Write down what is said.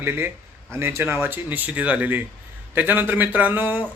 आहे आणि यांच्या नावाची निश्चिती झालेली आहे. त्याच्यानंतर मित्रांनो,